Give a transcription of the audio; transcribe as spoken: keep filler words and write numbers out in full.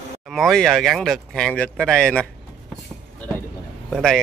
Mối giờ gắn được hàng được tới đây nè. Tới đây được rồi nè. Tới đây.